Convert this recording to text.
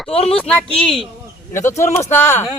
তরমুজ না কি? এটা তো তরমুজ না।